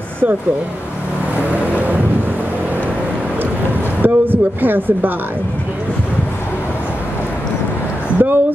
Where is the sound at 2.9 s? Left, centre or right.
Right.